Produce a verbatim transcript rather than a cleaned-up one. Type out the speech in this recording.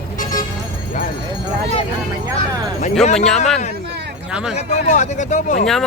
Yan. Yo, manyaman. Manyaman. Adobo, ating adobo. Manyaman.